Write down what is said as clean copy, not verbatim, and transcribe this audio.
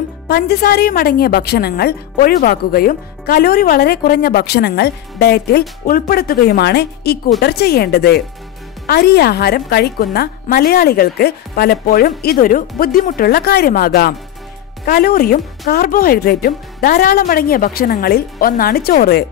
പഞ്ചസാരയും അടങ്ങിയ ഭക്ഷണങ്ങൾ ഒഴിവാക്കുകയും കലോറി വളരെ കുറഞ്ഞ ഭക്ഷണങ്ങൾ ഡയറ്റിൽ ഉൾപ്പെടുത്തുകയുമാണ് ഇക്കൂട്ടർ ചെയ്യേണ്ടത്. അരിയാഹാരം കഴിക്കുന്ന മലയാളികൾക്ക് പലപ്പോഴും ഇതൊരു ബുദ്ധിമുട്ടുള്ള കാര്യമാകാം. കലോറിയും കാർബോഹൈഡ്രേറ്റും ധാരാളം അടങ്ങിയ ഭക്ഷണങ്ങളിൽ ഒന്നാണ് ചോറ്.